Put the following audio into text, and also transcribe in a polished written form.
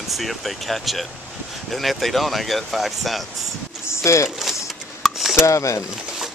And see if they catch it. And if they don't, I get 5 cents. 6, 7.